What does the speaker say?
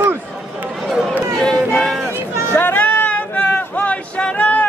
Şeref e, hay şeref.